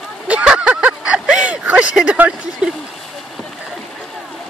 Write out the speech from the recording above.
Rocher dans le pied.